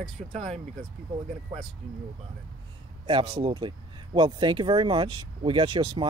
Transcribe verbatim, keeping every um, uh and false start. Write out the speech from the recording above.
Extra time because people are gonna question you about it. So, Absolutely. Well, thank you very much. We got your smile.